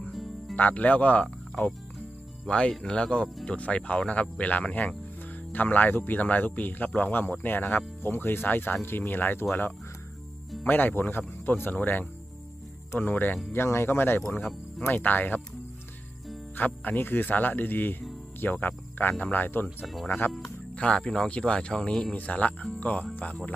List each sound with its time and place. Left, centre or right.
0.1 s music: centre
0.6 s speech: left
2.4 s speech: centre; by 9.5 s left
10.6 s speech: left
11.7 s speech: left
13.5 s speech: left
14.3 s speech: left
16.5 s speech: left
20.7 s speech: centre
22.1 s speech: left